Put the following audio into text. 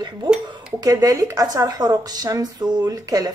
الحبوب، وكذلك اثار حروق الشمس والكلف.